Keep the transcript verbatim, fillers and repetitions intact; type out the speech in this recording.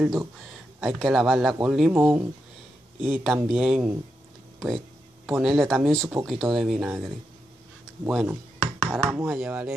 Hay que lavarla con limón y también pues ponerle también su poquito de vinagre. Bueno, ahora vamos a llevarle.